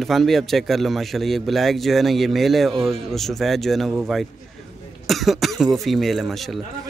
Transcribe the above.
इरफान भी आप चेक कर लो माशाल्लाह, ये ब्लैक जो है ना ये मेल है और वो सफ़ेद जो है ना वो वाइट वो फीमेल है माशाल्लाह।